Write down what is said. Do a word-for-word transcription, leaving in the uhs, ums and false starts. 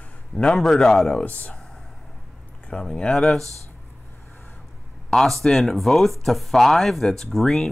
Numbered autos coming at us. Austin Voth to five. That's green.